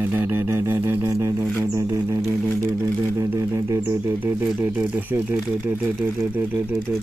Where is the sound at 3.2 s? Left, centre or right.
Right.